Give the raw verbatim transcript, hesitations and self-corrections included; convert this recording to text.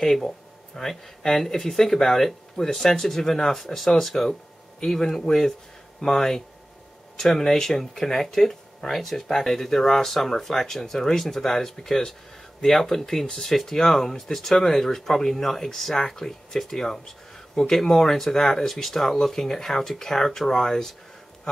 Cable, right? And if you think about it, with a sensitive enough oscilloscope, even with my termination connected, right, so it's back, there are some reflections. And the reason for that is because the output impedance is fifty ohms. This terminator is probably not exactly fifty ohms. We'll get more into that as we start looking at how to characterize.